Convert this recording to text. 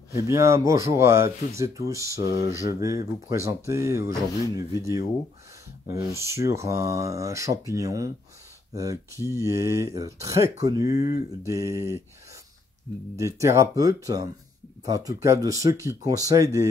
Eh bien, bonjour à toutes et tous. Je vais vous présenter aujourd'hui une vidéo sur un champignon qui est très connu des thérapeutes, enfin en tout cas de ceux qui conseillent.